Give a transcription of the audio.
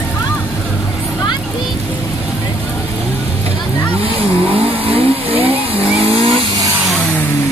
(no speech)